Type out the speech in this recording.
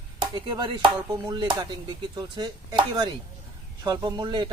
একেবারেই স্বল্প মূল্যে কাটিং বিক্রি চলছে, একেবারেই স্বল্প মূল্যে। এটা।